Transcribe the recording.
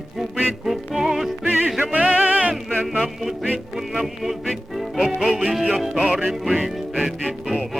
Бику, пусти ж мене на музику, на музику, о коли ж я старий бик, сиди дома.